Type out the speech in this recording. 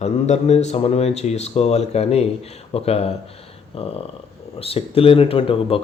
అందరినీ సమన్వయం చేసుకోవాలి కానీ ఒక శక్తి లేనటువంటి ఒక.